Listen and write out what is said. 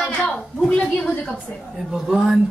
जाओ, भूख लगी है मुझे कब से। हे भगवान।